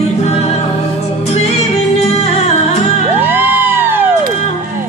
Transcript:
So baby now.